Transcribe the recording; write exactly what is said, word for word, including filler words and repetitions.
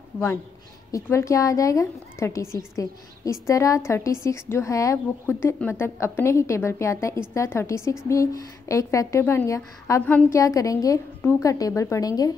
One equal क्या आ जाएगा thirty six के। इस तरह थर्टी सिक्स जो है वो खुद मतलब अपने ही टेबल पे आता है। इस तरह थर्टी सिक्स भी एक फैक्टर बन गया। अब हम क्या करेंगे, टू का टेबल पढ़ेंगे।